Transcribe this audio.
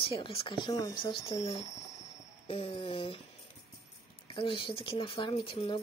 Я расскажу вам, собственно, как же все-таки нафармить много.